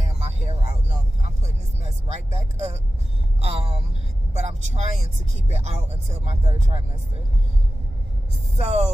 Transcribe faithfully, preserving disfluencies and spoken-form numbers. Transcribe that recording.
My hair out. No, I'm putting this mess right back up. Um, but I'm trying to keep it out until my third trimester. So.